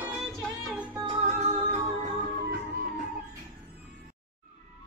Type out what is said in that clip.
जयकार।